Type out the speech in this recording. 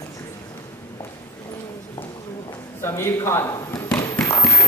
Sameer Khan.